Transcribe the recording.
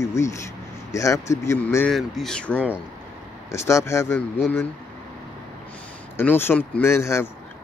Weak. You have to be a man, be strong. And stop having women. I know some men have.